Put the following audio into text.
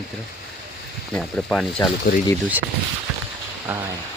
મિત્રો, ને આપણે પાણી ચાલુ કરી દીધું છે. આ.